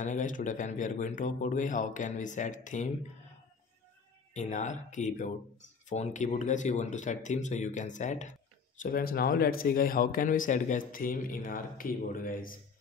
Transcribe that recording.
Guys, today we are going to talk about how can we set theme in our keyboard, phone keyboard guys. You want to set theme, so you can set. So friends, now let's see guys how can we set guys theme in our keyboard guys.